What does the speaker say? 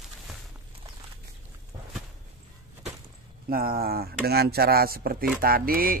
Nah, dengan cara seperti tadi